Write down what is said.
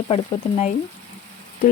పడిపోతున్నాయి.